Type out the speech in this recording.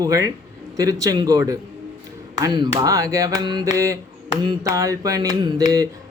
புகழ் திருச்செங்கோடு. அன்பாக வந்து உன்தாள் பணிந்து.